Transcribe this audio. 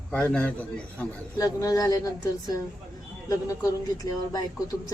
काय नाही त्यांना सांगायचं. लग्न झाल्यानंतरच, लग्न करून घेतल्यावर बायको तुमचं.